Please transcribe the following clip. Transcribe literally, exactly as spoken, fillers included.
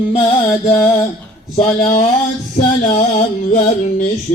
Muhammed'e salat selam vermiş.